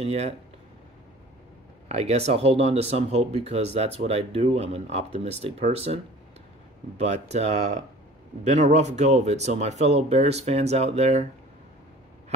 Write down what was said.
Yet. I guess I'll hold on to some hope because that's what I do. I'm an optimistic person. But been a rough go of it. So my fellow Bears fans out there,